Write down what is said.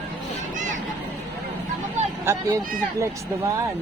At yun si Flex dumaan.